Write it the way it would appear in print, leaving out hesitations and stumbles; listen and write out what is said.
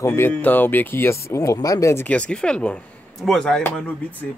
Konbyen tan oubyen kiyès, bon, m pa menm di kiyès ki fè l, bon. Bon, sa e Manno Beat, se.